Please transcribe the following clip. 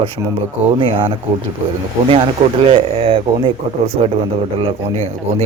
വർഷം മുമ്പ് കോന്നി ആനക്കൂട്ടിൽ പോയിരുന്നു. കോന്നി ആനക്കൂട്ടിലെ കോന്നി എക്കോ ടൂറിസവുമായിട്ട് ബന്ധപ്പെട്ടുള്ള കോന്നി